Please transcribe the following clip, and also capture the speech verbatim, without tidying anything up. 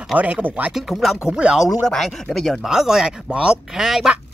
Ở đây có một quả trứng khủng long khủng lồ luôn đó bạn. Để bây giờ mình mở coi này. Một, hai, ba.